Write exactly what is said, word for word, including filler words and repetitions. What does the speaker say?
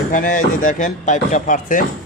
এখানে এই যে দেখেন পাইপটা ফাটছে।